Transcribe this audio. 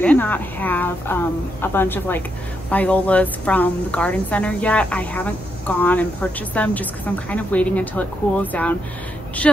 I do not have a bunch of like violas from the garden center yet. I haven't gone and purchased them just because I'm kind of waiting until it cools down just